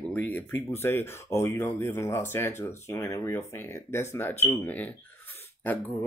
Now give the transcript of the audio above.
Believe if people say, oh, you don't live in Los Angeles, you ain't a real fan. That's not true, man. I grew